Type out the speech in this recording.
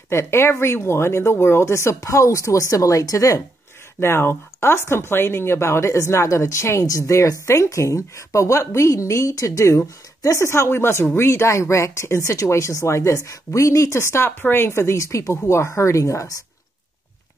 That everyone in the world is supposed to assimilate to them. Now, us complaining about it is not going to change their thinking, but what we need to do, this is how we must redirect in situations like this. We need to stop praying for these people who are hurting us.